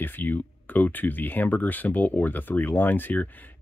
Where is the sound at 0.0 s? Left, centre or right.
Left.